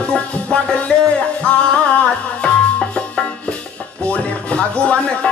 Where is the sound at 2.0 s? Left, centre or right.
Centre.